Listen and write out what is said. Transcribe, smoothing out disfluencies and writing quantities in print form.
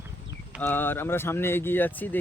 আর আমরা সামনে এগিয়ে যাচ্ছি।